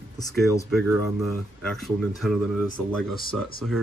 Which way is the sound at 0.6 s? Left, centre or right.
Centre.